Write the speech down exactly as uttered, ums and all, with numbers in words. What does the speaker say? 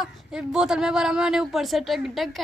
ये बोतल में भरा, मैंने ऊपर से टक टक।